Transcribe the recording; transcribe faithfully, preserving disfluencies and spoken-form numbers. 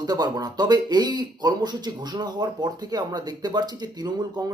বলতে পারবো না। তবে এই কর্মসূচি ঘোষণা হওয়ার পর থেকে আমরা দেখতে পাচ্ছি যে তৃণমূল কংগ্রেস।